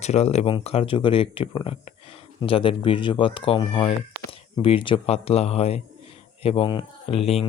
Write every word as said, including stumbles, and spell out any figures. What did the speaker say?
Natural এবং কার্যকরী একটি প্রোডাক্ট, যাদের বীর্যপাত কম হয়, বীর্য পাতলা হয় এবং লিঙ্গ।